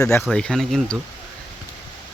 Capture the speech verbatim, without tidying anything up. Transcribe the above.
দেখো এখানে কিন্তু।